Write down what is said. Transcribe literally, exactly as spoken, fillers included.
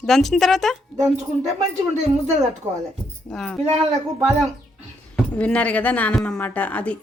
దంచిన తర్వాత దంచుకుంటే మంచిగా ఉంటాయి, ముద్దలు కట్టుకోవాలి. పిల్లలకు బలం. విన్నారు కదా నానమ్మ మాట అది.